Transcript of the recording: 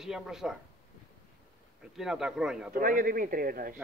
Εκκλησία μπροστά. Εκείνα τα χρόνια τώρα. Τον Άγιο Δημήτριο εννοείς.